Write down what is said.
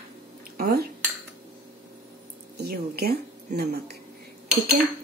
और ये हो गया नमक, ठीक है।